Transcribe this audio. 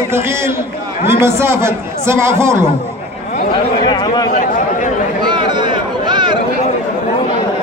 الثقيل لمسافة 7 فورلونج.